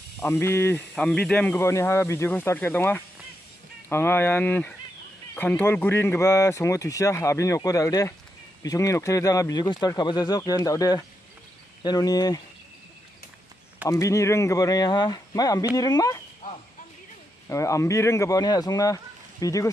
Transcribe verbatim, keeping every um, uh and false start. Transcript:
Ambi Ambi dam gibani ha video ko start ke donga. Anga yan Kantol Gurin giba songo tusia abini nokko dalde bisongni noktere anga video ko start kabajajok yan daude yan oni Ambini ring gibani ha mai Ambini ring ma Ambi ring gibani ha songna video ko.